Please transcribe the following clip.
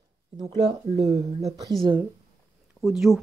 Et donc là, la prise audio.